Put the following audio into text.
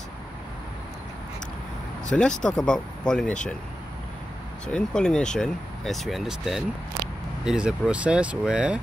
So let's talk about pollination. So in pollination, as we understand, it is a process where